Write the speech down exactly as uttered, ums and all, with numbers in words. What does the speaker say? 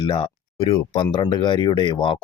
ഒരു പന്ത്രണ്ടുകാരിയുടെ വാക്കു.